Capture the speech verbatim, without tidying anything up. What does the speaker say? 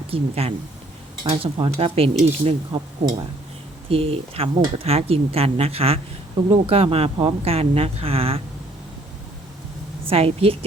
กินกัน บ้านสมพรก็เป็นอีกหนึ่งครอบครัว ที่ทำหมูกระทะกินกันนะคะ ลูกๆก็มาพร้อมกันนะคะ ใส่พริก